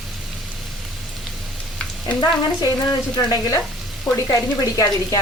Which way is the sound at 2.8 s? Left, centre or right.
Left.